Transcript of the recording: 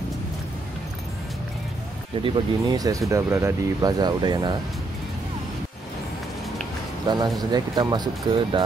Jadi pagi ini saya sudah berada di Plaza Udayana. Dan langsung saja kita masuk ke